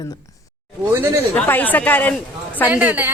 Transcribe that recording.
പൈസക്കാരൻ Sandeep.